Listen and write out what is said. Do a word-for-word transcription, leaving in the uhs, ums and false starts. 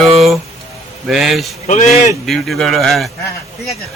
বেশ, ডিউটি করো। হ্যাঁ। ঠিক আছে।